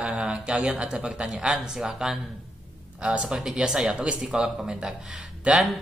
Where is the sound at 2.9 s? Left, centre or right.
Right.